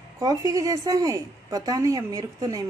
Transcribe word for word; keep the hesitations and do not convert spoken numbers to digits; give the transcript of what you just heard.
Coffee के जैसा है, पता नहीं अब मेरे को तो नहीं।